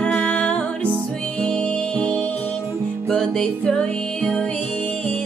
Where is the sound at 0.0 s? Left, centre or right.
Centre.